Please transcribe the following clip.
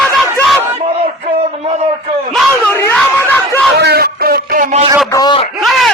মাদারচোদ, মাদারচোদ। মালদরিয়া মাদারচোদ। ওই একটা একটা মালদা ধর।